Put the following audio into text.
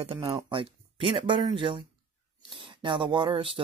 Them out like peanut butter and jelly. Now the water is still